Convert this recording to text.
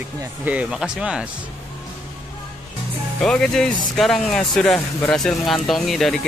Hehe, makasih Mas. Oke cuy, sekarang sudah berhasil mengantongi dari